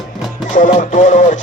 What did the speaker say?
सलग 2 वर्ष.